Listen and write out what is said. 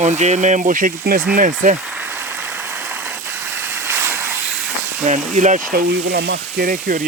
Onca emeğin boşa gitmesindense yani ilaçla uygulamak gerekiyor.